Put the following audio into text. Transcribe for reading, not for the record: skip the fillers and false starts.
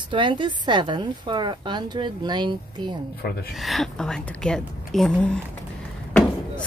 27, 419. For the I want to get in.